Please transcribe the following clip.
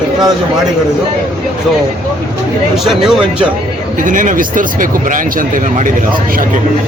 Technology ಮಾಡಿದ್ದಾರೆ ಇದು. So it's a new venture. ಇದನ್ನೇನೋ ವಿಸ್ತರಿಸಬೇಕು ಬ್ರಾಂಚ್ ಅಂತ ಏನೋ ಮಾಡಿದ್ದೀರಾ ಸರ್ ಶಾಖೆಗಳು?